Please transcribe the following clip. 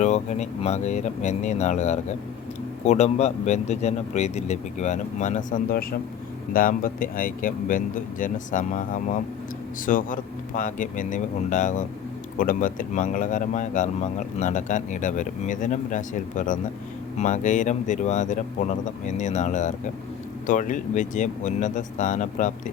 രോഹിണി, മകയിരം എന്നീ നാളുകാർക്ക് കുടുംബ ബന്ധുജന പ്രീതി ലഭിക്കുവാനും മനസ്സന്തോഷം, ദാമ്പത്യ ഐക്യം, ബന്ധുജനസമാഗമം, സുഹൃത്ത് ഭാഗ്യം എന്നിവ ഉണ്ടാകും. കുടുംബത്തിൽ മംഗളകരമായ കർമ്മങ്ങൾ നടക്കാൻ ഇടവരും. മിഥുനം രാശിയിൽ പിറന്ന് മകയിരം, തിരുവാതിര, പുണർതം എന്നീ നാളുകാർക്ക് തൊഴിൽ വിജയം, ഉന്നത സ്ഥാനപ്രാപ്തി.